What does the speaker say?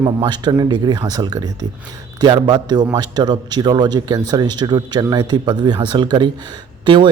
માસ્ટરની degree હાંસલ કરી હતી. ત્યારબાદ તેઓ Master of Chirology, Cancer Institute, ચેન્નાઈથી પદવી હાંસલ કરી. તેઓ.